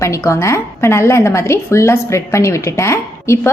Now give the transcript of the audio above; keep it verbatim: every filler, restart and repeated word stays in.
பண்ணிக்கோங்க. இப்போ நல்லா இந்த மாதிரி ஃபுல்லாக ஸ்ப்ரெட் பண்ணி விட்டுட்டேன். இப்போ.